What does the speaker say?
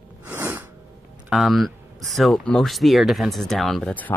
So most of the air defense is down, but that's fine.